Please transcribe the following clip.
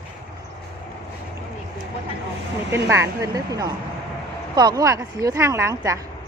นี่เป็นบ้านเพิ่นเด้อพี่น้อง คอกงัวก็สิอยู่ทางหลังจ้ะ